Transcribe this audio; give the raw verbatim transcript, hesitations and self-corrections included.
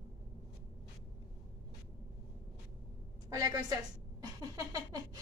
Hola, ¿cómo estás?